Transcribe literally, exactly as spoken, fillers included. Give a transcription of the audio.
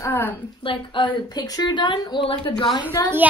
Um, like a picture done or like a drawing done? Yeah.